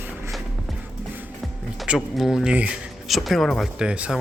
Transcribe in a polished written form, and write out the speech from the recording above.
이쪽 문이 쇼핑하러 갈 때 사용.